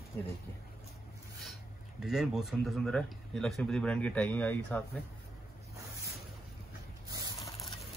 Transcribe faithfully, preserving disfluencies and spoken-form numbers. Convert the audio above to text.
ये देखिए डिजाइन बहुत सुंदर सुंदर है। ये लक्ष्मीपति ब्रांड की टैगिंग आएगी साथ में।